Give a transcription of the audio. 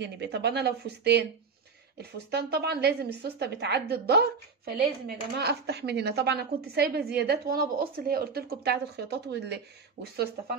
الجانبية. طب أنا لو فستان، الفستان طبعا لازم السوسته بتعدي الظهر، فلازم يا جماعة افتح من هنا. طبعا أنا كنت سايبه زيادات وأنا بقص اللي هي قلت لكم بتاعه الخياطات والسوسته، فأنا.